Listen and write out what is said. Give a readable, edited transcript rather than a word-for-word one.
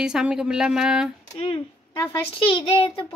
சாமி கும்பிடலாமா? நான் ஃபர்ஸ்ட் இதை எடுத்து.